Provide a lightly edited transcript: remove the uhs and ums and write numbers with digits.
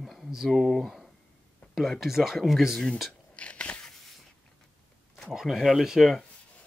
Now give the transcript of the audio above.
So bleibt die Sache ungesühnt. Auch eine herrliche